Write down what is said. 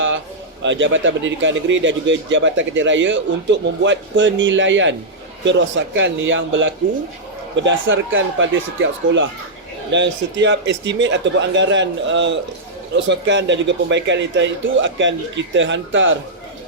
Jabatan Pendidikan Negeri dan juga Jabatan Kerja Raya untuk membuat penilaian kerosakan yang berlaku berdasarkan pada setiap sekolah, dan setiap estimate ataupun anggaran kerosakan dan juga pembaikan itu akan kita hantar.